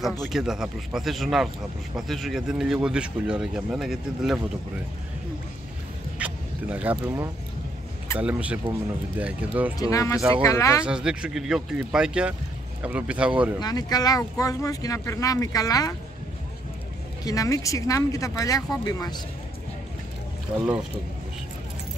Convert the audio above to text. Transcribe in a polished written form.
Κοίτα, θα προσπαθήσω να έρθω, θα προσπαθήσω γιατί είναι λίγο δύσκολη ώρα για μένα, γιατί δουλεύω το πρωί. Την αγάπη μου, τα λέμε σε επόμενο βιντεάκι. Εδώ στο Πυθαγόριο θα σας δείξω και δυο κλιπάκια από το Πυθαγόριο. Να είναι καλά ο κόσμος και να περνάμε καλά και να μην ξεχνάμε και τα παλιά χόμπι μας. Καλό αυτό που είπες.